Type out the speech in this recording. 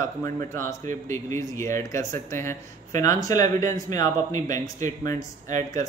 Document में transcript, degrees ये add कर सकते हैं। फाइनेंशियल एविडेंस में आप अपनी bank statements add कर।